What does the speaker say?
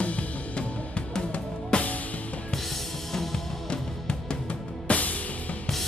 (no speech)